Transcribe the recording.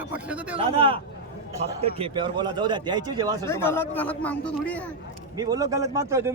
पटले तर ते. दादा, फक्त ठेप्यावर बोला, जाऊ द्या, द्यायची जेव्हा असेल तुम्हाला. नाही, गलत गलत मागतो थोडी आहे. मी बोललो गलत मागतोय तुम्ही.